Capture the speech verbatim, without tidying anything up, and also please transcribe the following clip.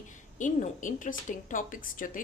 ಇನ್ನು interesting topics ಜೊತೆ.